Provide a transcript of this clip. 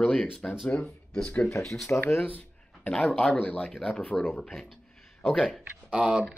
Really expensive this good textured stuff is, and I really like it. I prefer it over paint. Okay.